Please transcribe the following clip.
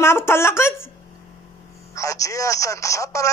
ما بتطلقت؟ حجية هسه انت شو؟